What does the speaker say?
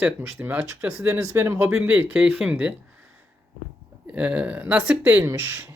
Etmiştim. Açıkçası deniz benim hobim değil, keyfimdi. Nasip değilmiş.